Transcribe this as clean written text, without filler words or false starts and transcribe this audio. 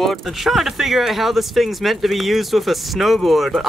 I'm trying to figure out how this thing's meant to be used with a snowboard, but